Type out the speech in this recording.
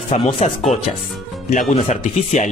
Famosas cochas, lagunas artificiales.